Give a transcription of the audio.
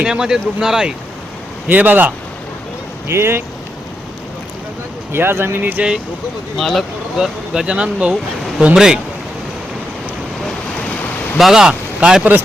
पाण्यामध्ये डुबणार आहे. हे बघा, हे या जमिनीचे मालक गजानन भाऊ ठोंबरे. बघा काय परिस्थिती.